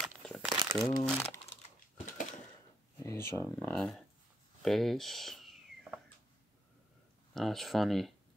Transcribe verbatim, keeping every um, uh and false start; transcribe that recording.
There we go. These are my base. Oh, it's funny.